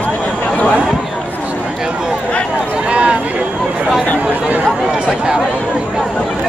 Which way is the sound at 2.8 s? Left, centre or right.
Right.